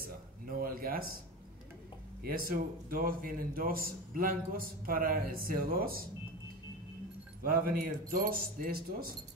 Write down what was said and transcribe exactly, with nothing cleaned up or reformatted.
No el gas. Y eso dos, vienen dos blancos para el C O dos. Va a venir dos de estos.